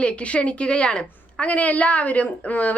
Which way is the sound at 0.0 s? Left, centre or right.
Left.